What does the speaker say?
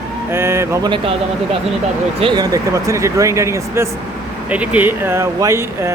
ভবনের কাজ আমাদের গাঁথুনি কাজ হয়েছে। এখানে দেখতে পাচ্ছেন এটি drawing dining space. এটিকে ওয়াই।